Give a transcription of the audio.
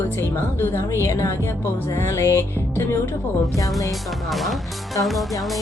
အချိန်မှာလူသားတွေရဲ့အနာဂတ်ပုံစံလည်းတမျိုးတစ်ပုံပြောင်းလဲသွားမှာပါ။ကောင်းသောပြောင်းလဲ